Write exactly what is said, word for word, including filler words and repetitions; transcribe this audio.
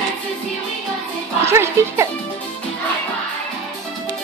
Church, church.